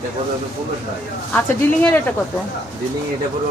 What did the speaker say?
এটা পড়বে আপনার 1500 টাকা। আচ্ছা, ডিলিং এর এটা কত? ডিলিং এটা পড়বে।